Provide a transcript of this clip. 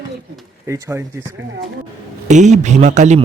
এই 6 ইঞ্চি স্ক্রিনে। এই ভীমাকালী।